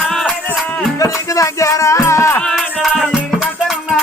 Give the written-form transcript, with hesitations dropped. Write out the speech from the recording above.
ఇక్కడికి దగ్గర.